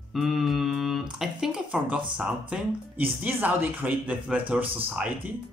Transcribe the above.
I think I forgot something. Is this how they create the Flat Earth Society?